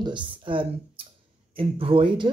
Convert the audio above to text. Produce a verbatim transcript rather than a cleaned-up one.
this? Um, embroidered.